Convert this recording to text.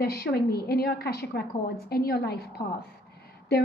They're showing me in your Akashic records, in your life path, there